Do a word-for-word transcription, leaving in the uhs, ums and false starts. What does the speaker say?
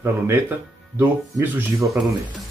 Para a luneta, do Mizugiwa para a luneta.